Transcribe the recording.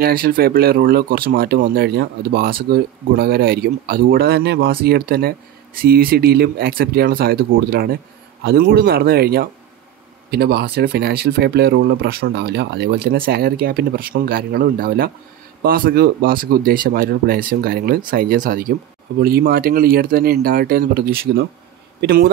Financial fair play റൂളിൽ കുറച്ച് മാറ്റം വന്നു കഴിഞ്ഞാൽ അത് ബാഴ്സക്ക് ഗുണകരമായിരിക്കും. അതുകൂടാതെ തന്നെ ബാഴ്സ ഈ അടുത്ത് തന്നെ CVC ഡീലും ആക്സെപ്റ്റ് ചെയ്യാനുള്ള സാധ്യത കൂടുതലാണ്. അതും കൂടി നടന്നു കഴിഞ്ഞാൽ പിന്നെ ബാഴ്സയുടെ financial fair play റൂളിന് പ്രശ്നം ഉണ്ടാവില്ല. അതേപോലെ തന്നെ സാലറി ക്യാപ്പിന്റെ പ്രശ്നവും കാര്യങ്ങളും ഉണ്ടാവില്ല. ബാഴ്സക്ക് ഉദ്ദേശിച്ച പ്ലേയേഴ്സും കാര്യങ്ങളും സൈൻ ചെയ്യാൻ സാധിക്കും. അപ്പോൾ ഈ മാറ്റങ്ങൾ ഈ അടുത്ത് തന്നെ ഉണ്ടാകട്ടെ എന്ന് പ്രതീക്ഷിക്കുന്നു. പിന്നെ.